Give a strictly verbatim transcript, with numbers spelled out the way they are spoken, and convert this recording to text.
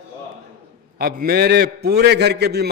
अब मेरे पूरे घर के बीमार।